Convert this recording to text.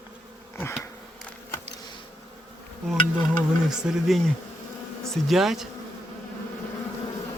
Вон вони всередині сидять.